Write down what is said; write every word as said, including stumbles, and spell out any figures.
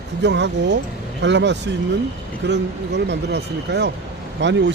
구경하고 관람할 수 있는 그런 걸 만들어 놨으니까요. 많이 오시.